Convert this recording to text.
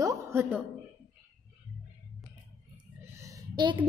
હતો. એક.